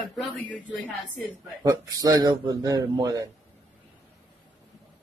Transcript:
My brother usually has his, but But slide over a little more than.